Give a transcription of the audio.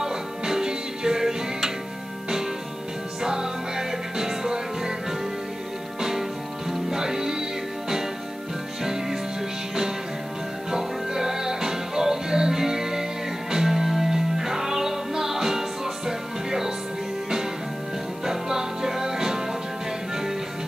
Nutí tě jít, zámek skleněný, najít přístřeší, to kruté ploudění. Královna s hlasem vělostným teplem tě odmění.